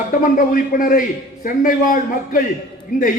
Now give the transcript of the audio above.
சட்டமன்ற உறுப்பினரை சென்னை வாழ் மக்கள் இந்த